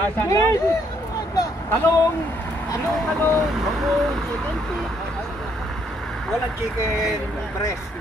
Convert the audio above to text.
Talong! Talong, talong! Bango! Chicken feet. Walang chicken breast.